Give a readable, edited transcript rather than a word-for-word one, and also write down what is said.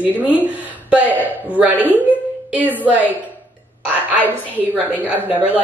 To me, but running is like, I just hate running. I've never liked